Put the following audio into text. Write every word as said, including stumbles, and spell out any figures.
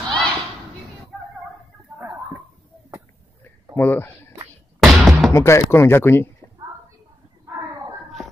戻、もう一回、この逆に。